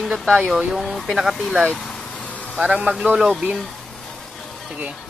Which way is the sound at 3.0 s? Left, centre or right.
Centre.